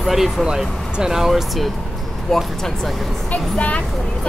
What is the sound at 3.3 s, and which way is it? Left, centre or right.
Speech, left.